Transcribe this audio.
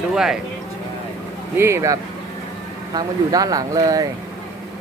ด้วย นี่แบบ ทางมันอยู่ด้านหลังเลย